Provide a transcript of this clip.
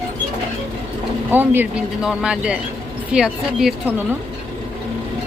11.000'di normalde fiyatı bir tonunun.